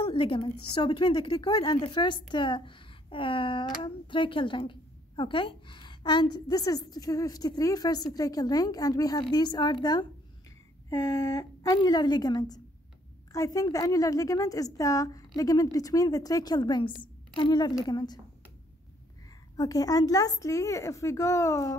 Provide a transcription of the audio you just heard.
Ligament. So between the cricoid and the first tracheal ring. Okay, and this is 53, first tracheal ring, and we have these are the annular ligament. I think the annular ligament is the ligament between the tracheal rings, annular ligament. Okay, and lastly, if we go